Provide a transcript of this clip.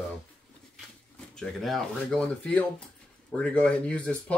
So check it out. We're going to go in the field. We're going to go ahead and use this pump.